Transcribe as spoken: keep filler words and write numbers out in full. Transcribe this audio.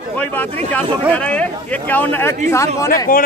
कोई बात नहीं, चार सौ कह रहे हैं। ये क्या होना है? किसान कौन है?